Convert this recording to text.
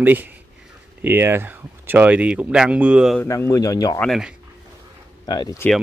Đi thì trời thì cũng đang mưa nhỏ nhỏ này này. Đấy, thì chiều.